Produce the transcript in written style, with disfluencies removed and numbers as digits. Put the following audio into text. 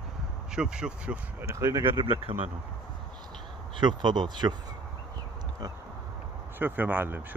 شوف شوف شوف، يعني خليني أقرب لك كمان هون. شوف هذول، شوف شوف يا معلم، شوف.